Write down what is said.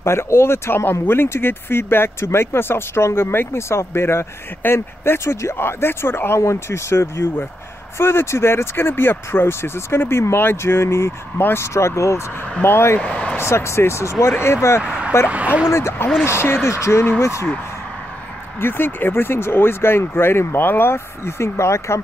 But all the time, I'm willing to get feedback to make myself stronger, make myself better. And that's what I want to serve you with. Further to that, it's going to be a process. It's going to be my journey, my struggles, my successes, whatever. But I want to share this journey with you. You think everything's always going great in my life? You think my company